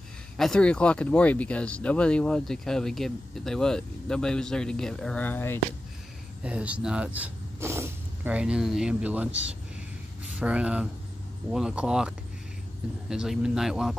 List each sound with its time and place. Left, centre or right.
0.4 s speech: centre
6.4 s speech: centre
10.4 s speech: centre
13.1 s speech: centre